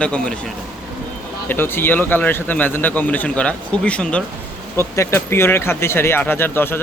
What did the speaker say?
Combination এটা হচ্ছে yellow কালারের সাথে ম্যাজেন্টা কম্বিনেশন করা, খুবই সুন্দর। প্রত্যেকটা পিওরের খাদ্য শাড়ি 8000, 10,000।